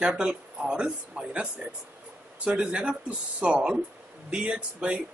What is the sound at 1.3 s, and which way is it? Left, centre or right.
Speech, right.